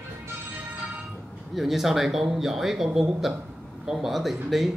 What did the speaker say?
Ví dụ như sau này con giỏi, con vô quốc tịch, con mở tiệm đi.